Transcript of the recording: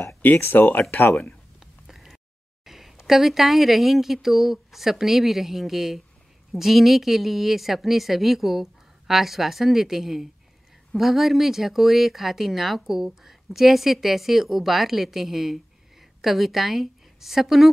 158। कविताएं रहेंगी तो सपने भी रहेंगे। जीने के लिए सपने सभी को आश्वासन देते हैं। भंवर में झकोरे खाती नाव को जैसे तैसे उबार लेते हैं। कविताएं सपनों।